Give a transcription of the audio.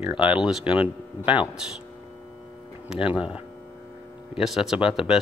Your idle is going to bounce. And I guess that's about the best.